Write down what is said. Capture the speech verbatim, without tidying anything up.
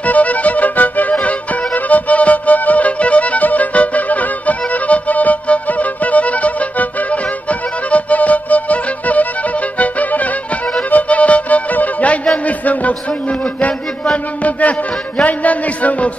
Yaylanırsın ok suyu dendi banımı da, yaylanırsın ok.